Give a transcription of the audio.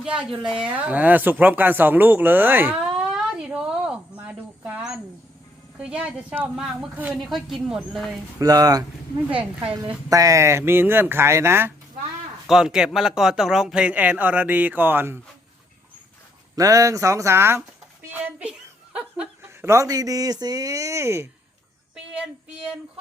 ย่าอยู่แล้ว เออสุกพร้อมกันสองลูกเลย อ๋อดีโทมาดูกัน คือย่าจะชอบมากเมื่อคืนนี้ค่อยกินหมดเลย เหรอ ไม่แบ่งใครเลย แต่มีเงื่อนไขนะ ว่า ก่อนเก็บมะละกอต้องร้องเพลงแอนอรดีก่อนหนึ่งสองสาม เปลี่ยนเปลี่ยน ร้องดีๆสิ เปลี่ยนเปลี่ยน